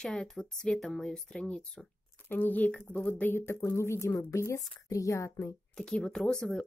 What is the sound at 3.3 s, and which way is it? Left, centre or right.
Speech, left.